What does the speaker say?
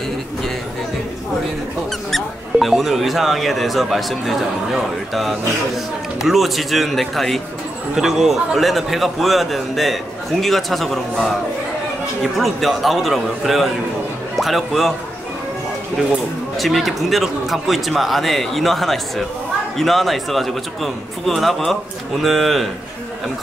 네, 오늘 의상에 대해서 말씀드리자면요. 일단은 블루 짖은 넥타이, 그리고 원래는 배가 보여야 되는데 공기가 차서 그런가 이게 볼록 나오더라고요. 그래가지고 가렸고요. 그리고 지금 이렇게 붕대로 감고 있지만 안에 이너 하나 있어요. 이너 하나 있어가지고 조금 푸근하고요. 오늘.